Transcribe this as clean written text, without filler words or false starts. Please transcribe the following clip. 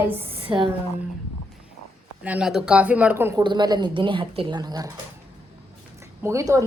ನಾನು ಅದು ಕಾಫಿ ಮಾಡ್ಕೊಂಡು ಕುಡ್ದ ಮೇಲೆ ನಿದ್ದೆನೇ ಹತ್ತಿಲ್ಲ ನನಗಾರ. ಮುಗೀತು. ಒಂದು.